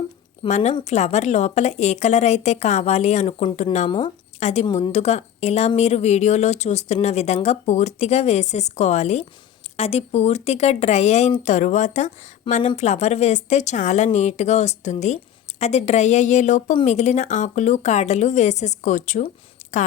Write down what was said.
మనం ఫ్లవర్ లోపల ఏ కలర్ అయితే కావాలి అనుకుంటున్నామో అది ముందుగా ఇలా మీరు వీడియోలో చూస్తున్న విధంగా పూర్తిగా వేసేసుకోవాలి. అది పూర్తిగా డ్రై అయిన తరువాత మనం ఫ్లవర్ వేస్తే చాలా నీట్గా వస్తుంది. అది డ్రై అయ్యేలోపు మిగిలిన ఆకులు కాడలు వేసేసుకోవచ్చు.